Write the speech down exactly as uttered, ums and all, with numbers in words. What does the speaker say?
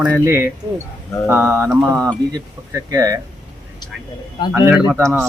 ಚುನಾವಣೆಯಲ್ಲಿ ಆ, ನಮ್ಮ ಬಿಜೆಪಿ ಪಕ್ಷಕ್ಕೆ ಹನ್ನೆರಡು ಮತನ.